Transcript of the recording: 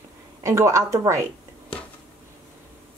and go out the right.